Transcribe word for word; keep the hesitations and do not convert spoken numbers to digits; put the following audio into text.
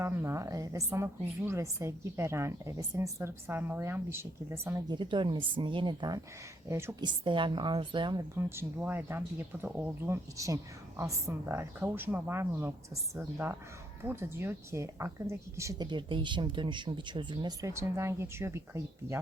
Ve sana huzur ve sevgi veren ve seni sarıp sarmalayan bir şekilde sana geri dönmesini yeniden çok isteyen ve arzulayan ve bunun için dua eden bir yapıda olduğun için aslında kavuşma var mı noktasında burada diyor ki aklındaki kişi de bir değişim, dönüşüm, bir çözülme sürecinden geçiyor, bir kayıp, bir yas.